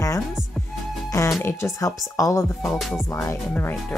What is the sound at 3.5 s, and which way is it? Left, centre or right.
Speech, left.